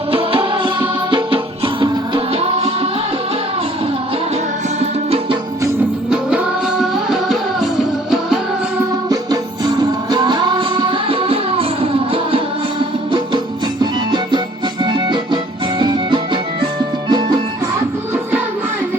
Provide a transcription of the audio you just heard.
काकू समान.